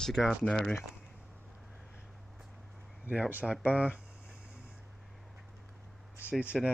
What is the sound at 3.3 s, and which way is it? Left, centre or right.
Speech, right.